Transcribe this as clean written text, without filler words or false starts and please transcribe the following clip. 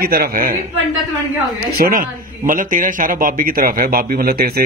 की तरफ है। पंडित बन गया हो गया। सुना, मतलब तेरा इशारा भाभी की तरफ है, भाभी मतलब तेरे से।